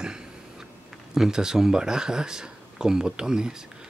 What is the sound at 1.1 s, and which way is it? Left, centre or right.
Speech, centre.